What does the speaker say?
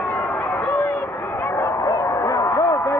Yeah, go, baby.